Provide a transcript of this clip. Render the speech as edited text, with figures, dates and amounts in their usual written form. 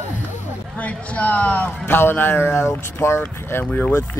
Great job. Pal and I are at Oaks Park, and we are with